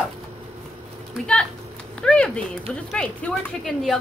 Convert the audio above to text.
We got 3 of these, which is great. 2 are chicken, the